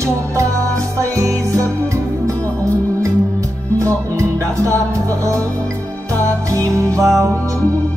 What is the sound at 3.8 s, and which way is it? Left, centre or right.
Music, right.